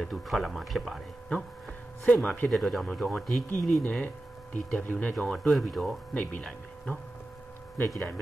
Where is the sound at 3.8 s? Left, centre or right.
Centre.